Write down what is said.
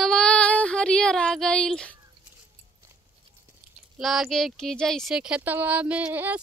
हरियर आ गईल, लागे कि जैसे खेतवा में।